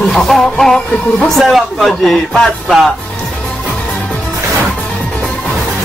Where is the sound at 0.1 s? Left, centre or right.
Centre.